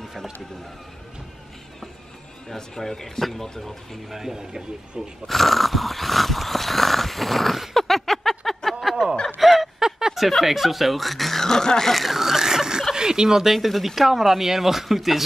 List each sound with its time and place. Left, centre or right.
2.5 s speech: centre
4.1 s speech: centre
4.5 s speech: right
5.2 s dog: centre
7.7 s a sound: centre
9.4 s fowl: centre
10.1 s speech: centre
11.3 s speech: centre
11.9 s a sound: centre
12.9 s speech: right
13.6 s speech: centre